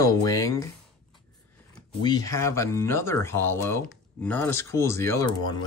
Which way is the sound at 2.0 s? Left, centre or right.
Centre.